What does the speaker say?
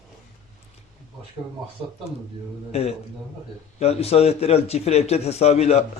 Başka bir maksattan mı diyor? Öyle Evet. ifadeler var ya. Yani Üstad Hazretleri cifir ebced hesabıyla.